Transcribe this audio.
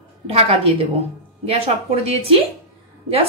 ঢাকা দিয়ে দেব। Gas off করে দিয়েছি। জাস্ট।